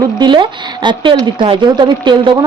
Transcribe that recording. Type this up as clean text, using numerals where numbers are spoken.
দিলে তেল দিতে হয়, যেহেতু আমি তেল দেবো না।